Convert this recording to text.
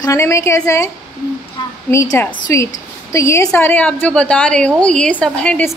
खाने में कैसा है? मीठा। मीठा, स्वीट। तो ये सारे आप जो बता रहे हो ये सब हैं।